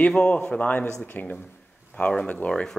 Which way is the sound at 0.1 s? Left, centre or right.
Centre.